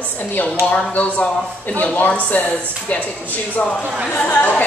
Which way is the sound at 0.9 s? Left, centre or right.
Left.